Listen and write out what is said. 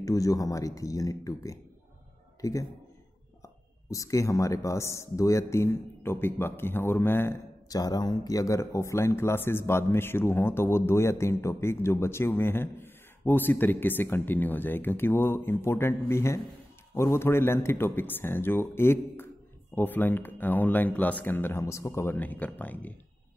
2 जो हमारी थी यूनिट 2 के, ठीक है, उसके हमारे पास 2 या 3 टॉपिक बाकी हैं। और मैं चाह रहा हूँ कि अगर ऑफलाइन क्लासेस बाद में शुरू हों तो वो 2 या 3 टॉपिक जो बचे हुए हैं वो उसी तरीके से कंटिन्यू हो जाए, क्योंकि वो इम्पोर्टेंट भी हैं और वो थोड़े लेंथी टॉपिक्स हैं जो एक offline online class के अंदर हम उसको कवर नहीं कर पाएंगे।